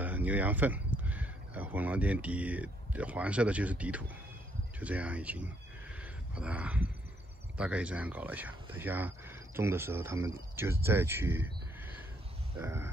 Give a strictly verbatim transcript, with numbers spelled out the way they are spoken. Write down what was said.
牛羊粪，呃，混了点底黄色的就是底土，就这样已经把它大概这样搞了一下。等下种的时候，他们就再去，呃。